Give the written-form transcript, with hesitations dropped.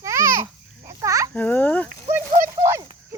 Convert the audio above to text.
เห็นบ่ เออ พุ่นพุ่นพุ่น.